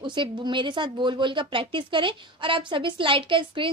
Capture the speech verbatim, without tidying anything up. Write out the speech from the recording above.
उसे मेरे साथ बोल बोल कर प्रैक्टिस करें और आप सभी स्लाइड का स्क्रीन।